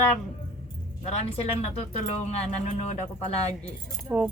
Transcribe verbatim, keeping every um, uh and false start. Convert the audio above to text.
Marami silang natutulungan. Nanonood ako palagi. Opo.